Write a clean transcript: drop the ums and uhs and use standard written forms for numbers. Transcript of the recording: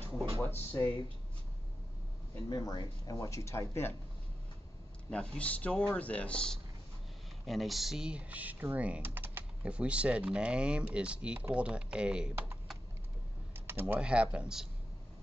Between what's saved in memory and what you type in. Now, if you store this in a C string, if we said name is equal to Abe, then what happens?